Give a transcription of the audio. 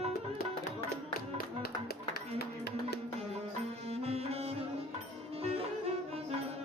(no speech)